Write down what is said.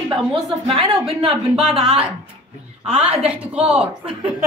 بقى موظف معانا وبيننا وبين بعض عقد احتكار.